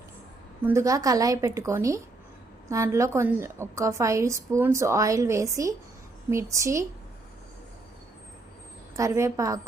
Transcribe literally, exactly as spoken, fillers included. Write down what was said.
ముందుగా కళాయి పెట్టుకొని దాంట్లో కొంచెం ఒక five spoons oil వేసి మిర్చి, కరివేపాకు.